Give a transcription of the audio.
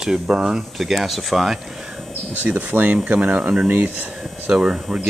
To burn, to gasify. You see the flame coming out underneath, so we're